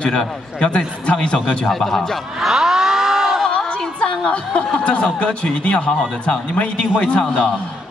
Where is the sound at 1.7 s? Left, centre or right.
Centre.